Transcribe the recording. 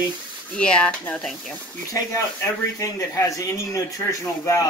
Yeah, no thank you. You take out everything that has any nutritional value.